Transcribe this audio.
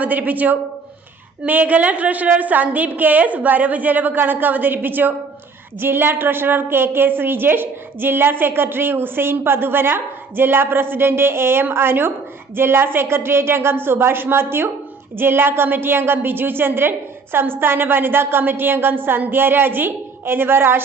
അവതരിപ്പിച്ചു. മേഖലാ treasurer Sandeep KS വരവ് ചെലവ് കണക്ക് അവതരിപ്പിച്ചു. ജില്ലാ treasurer KK Sreejesh, ജില്ലാ സെക്രട്ടറി ഹുസൈൻ പതുവന, ജില്ലാ president AM Anoop, ജില്ലാ സെക്രട്ടേറിയറ്റ് അംഗം സുഭാഷ് മാത്യു, ജില്ലാ കമ്മിറ്റി അംഗം ബിജു ചന്ദ്രൻ, സംസ്ഥാന വനിതാ കമ്മിറ്റി അംഗം സന്ധ്യ രാജി എന്നിവർ.